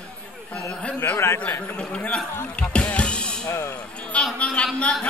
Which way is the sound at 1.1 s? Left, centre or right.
Left.